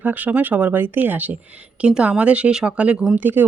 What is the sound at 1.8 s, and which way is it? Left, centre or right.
Speech, right.